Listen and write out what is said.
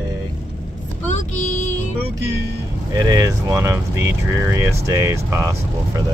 Spooky. Spooky. It is one of the dreariest days possible for